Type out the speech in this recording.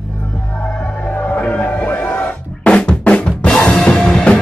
Время боя.